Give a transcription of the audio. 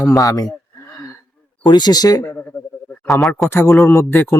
আমিন। পরিশেষে আমার কথাগুলোর মধ্যে কোনো